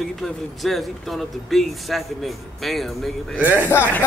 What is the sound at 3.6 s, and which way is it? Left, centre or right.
Speech, left.